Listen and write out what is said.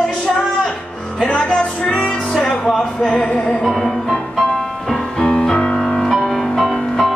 And I got street savoir-faire.